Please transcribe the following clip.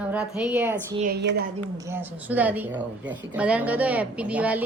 નવરા થઈ ગયા છીએ. અહીંયા દાદી ઊંઘ્યા છે. શું દાદી, બધાને કહી દો હેપી દિવાળી.